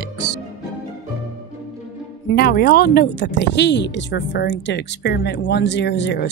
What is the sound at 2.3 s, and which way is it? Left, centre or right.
Speech, left.